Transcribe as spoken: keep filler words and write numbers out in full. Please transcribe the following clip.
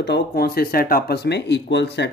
बताओ कौन से सेट आपस में इक्वल सेट।